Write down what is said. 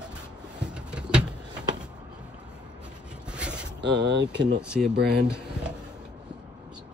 I cannot see a brand.